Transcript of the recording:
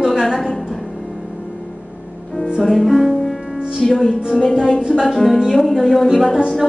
とがなかった。それは白い冷たい椿の匂いのように私の。